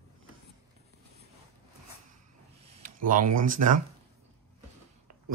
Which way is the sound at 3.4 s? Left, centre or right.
Centre.